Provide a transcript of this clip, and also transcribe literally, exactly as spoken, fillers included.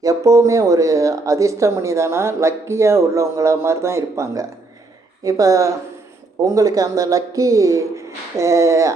எப்போவுமே ஒரு அதிர்ஷ்ட மனிதனாக லக்கியாக உள்ளவங்கள மாதிரி தான் இருப்பாங்க. இப்போ உங்களுக்கு அந்த லக்கி.